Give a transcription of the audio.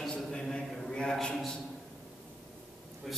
That they make, their reactions. We've